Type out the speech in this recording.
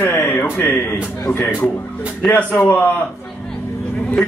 Okay, cool. Yeah, so, big